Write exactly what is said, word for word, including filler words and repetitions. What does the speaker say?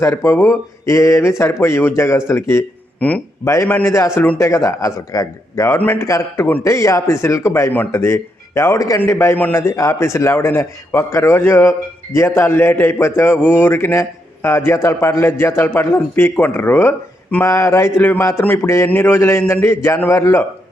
సరిపోవు, ఏవి సరిపోయి ఉద్యోగస్తులకి. భయం అనేది అసలు ఉంటే కదా, అసలు గవర్నమెంట్ కరెక్ట్గా ఉంటే ఈ ఆఫీసులకు భయం ఉంటుంది. ఎవరికండి భయం ఉన్నది ఆఫీసులు? ఎవడైనా ఒక్కరోజు జీతాలు లేట్ అయిపోతే ఊరికినే జీతాలు పడలేదు జీతాలు పడలేదు అని పీక్కుంటారు. మా రైతులు మాత్రం ఇప్పుడు ఎన్ని రోజులు అయిందండి? జనవరిలో.